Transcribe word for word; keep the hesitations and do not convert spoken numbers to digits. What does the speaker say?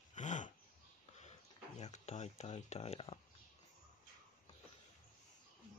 อืม อยากต่อยต่อยต่อยแล้ว